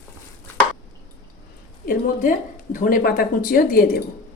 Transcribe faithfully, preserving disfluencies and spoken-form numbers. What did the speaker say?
এর মধ্যে ধনে পাতা কুচিও দিয়ে দেব।